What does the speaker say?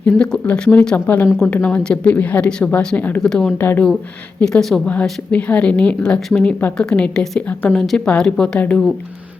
ఎందుకు లక్ష్మిని చంపాలనుకుంటున్నావు అని చెప్పి విహారీ సుభాష్ని అడుగుతూ ఉంటాడు. ఇక సుభాష్ విహారిని లక్ష్మిని పక్కకు నెట్టేసి అక్కడి నుంచి పారిపోతాడు.